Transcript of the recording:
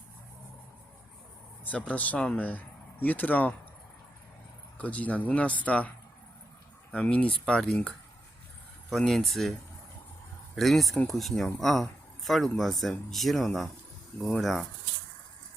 Zapraszamy jutro, godzina 12, na mini sparring pomiędzy Rybnicką Kuźnią a Falubazem Zielona Góra.